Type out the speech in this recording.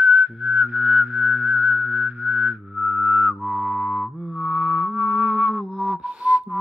(no speech)